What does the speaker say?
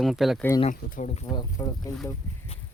હું પહેલાં કહી નાખું, થોડુંક થોડુંક કહી દઉં.